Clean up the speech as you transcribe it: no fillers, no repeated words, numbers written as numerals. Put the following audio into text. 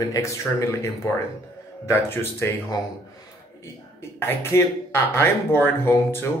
Extremely important that you stay home. I can't, I'm bored home too.